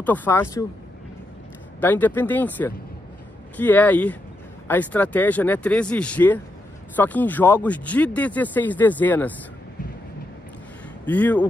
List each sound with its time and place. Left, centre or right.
0.0 s speech: centre
1.8 s speech: centre
11.1 s speech: centre